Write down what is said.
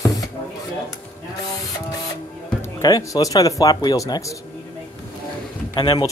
Okay, so let's try the flap wheels next. And then we'll